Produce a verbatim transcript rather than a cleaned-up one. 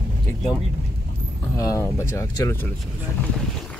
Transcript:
एकदम। हाँ बचा, चलो चलो चलो।